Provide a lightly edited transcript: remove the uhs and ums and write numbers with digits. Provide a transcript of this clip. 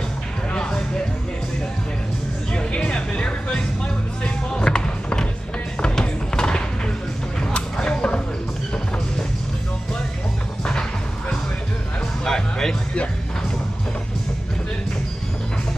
I guess I can't say that, can I? You can, but everybody's playing with the same ball. So it's a disadvantage to you. I don't want to play with it. Then don't play. Best way to do it. I don't play. All right, ready? Yeah. That's it.